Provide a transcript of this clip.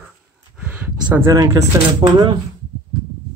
Wsadzę rękę z telefonem.